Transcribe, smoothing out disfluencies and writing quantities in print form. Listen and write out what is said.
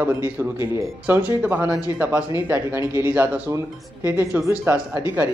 बंदी सुरू केली आहे. संशयित वाहनांची तपासणी त्या ठिकाणी केली जात असून तेथे 24 तास अधिकारी.